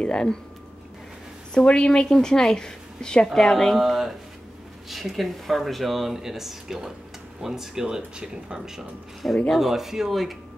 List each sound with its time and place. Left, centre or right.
0.0 s speech: centre
1.5 s a woman's voice: centre
3.7 s speech: centre